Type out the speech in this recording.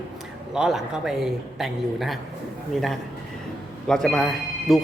ล้อหลังเข้าไปแต่งอยู่นะฮะนี่นะฮะ เราจะมาดู